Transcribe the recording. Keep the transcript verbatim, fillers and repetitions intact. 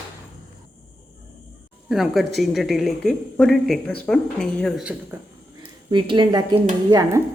നമുക്കൊരു ചീഞ്ചട്ടിയിലേക്ക് ഒരു table spoon നെയ്യ് ഒഴിച്ചെടുക്കാം. വീട്ടിലുണ്ടാക്കിയ നെയ്യാണ്.